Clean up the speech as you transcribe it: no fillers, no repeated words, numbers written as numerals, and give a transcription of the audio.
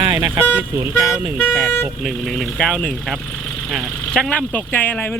ได้นะครับที่ 0918611191 ครับ ช่างล่ำตกใจอะไรไม่